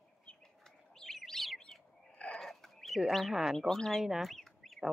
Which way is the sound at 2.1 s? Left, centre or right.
Left.